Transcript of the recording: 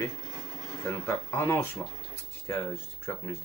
Ça nous pas. Oh non, je suis mort. J'étais je sais plus à combien j'étais.